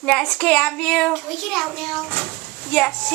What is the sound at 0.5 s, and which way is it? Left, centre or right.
Speech, centre.